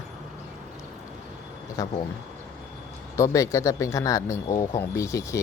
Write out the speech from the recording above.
นะครับผม ตัวเบ็ดก็จะเป็นขนาด 1O ของ BKK.